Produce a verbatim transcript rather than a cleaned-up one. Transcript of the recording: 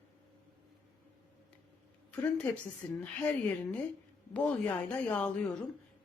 Fırın tepsisinin her yerini bol yağla yağlıyorum.